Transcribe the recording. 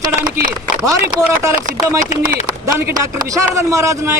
భారీ పోరాటాలకు సిద్ధమవుతుంది. దానికి డాక్టర్ విశారదన్ మహారాజ్.